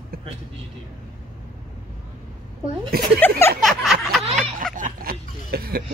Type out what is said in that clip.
Prestidigitator. What?